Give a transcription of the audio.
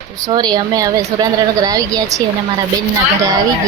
Sorry, અમે હવે સુરેન્દ્રનગર આવી ગયા છીએ અને મારા બેનના ઘરે આવી ગયા.